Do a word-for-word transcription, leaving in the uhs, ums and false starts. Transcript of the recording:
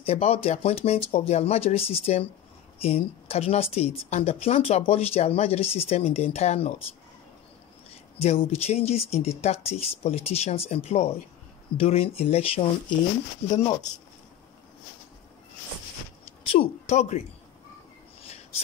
About the appointment of the Almajiri system in Kaduna State and the plan to abolish the Almajiri system in the entire north. There will be changes in the tactics politicians employ during election in the north. Two. Thuggery.